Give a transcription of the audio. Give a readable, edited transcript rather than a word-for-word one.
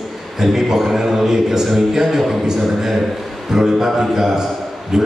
El mismo General Rodríguez que hace 20 años, que empieza a tener problemáticas de